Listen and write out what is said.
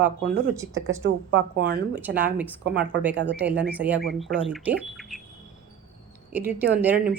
ಹಾಕ್ಕೊಂಡು ರುಚಿಗೆ ತಕ್ಕಷ್ಟು ಉಪ್ಪು ಹಾಕ್ಕೊಂಡು ಚೆನ್ನಾಗಿ ಮಿಕ್ಸ್ ಮಾಡ್ಕೊಳ್ಬೇಕಾಗುತ್ತೆ, ಎಲ್ಲನೂ ಸರಿಯಾಗಿ ಹೊಂದ್ಕೊಳ್ಳೋ ರೀತಿ. ಈ ರೀತಿ ಒಂದೆರಡು ನಿಮಿಷ.